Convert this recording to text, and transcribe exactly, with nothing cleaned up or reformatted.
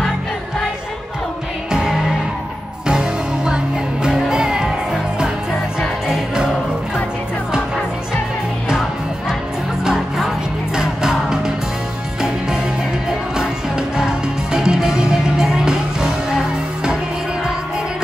กันเลยฉันคงไม่แคร์ มาวัดกันเลยสักวันเธอจะได้รู้คนที่เธอมองหาฉันไม่ยอมรักเธอมากกว่าเขาอีกที่เธอบอก Baby baby baby baby I want your love. Baby baby baby baby I need your love. รักให้ได้รักให้ได้